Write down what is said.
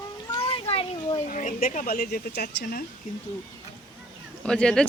দেখা বলে যেতে চাচ্ছে না, কিন্তু ও যেতে।